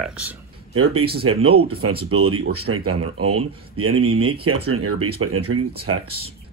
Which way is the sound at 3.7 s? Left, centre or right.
Right.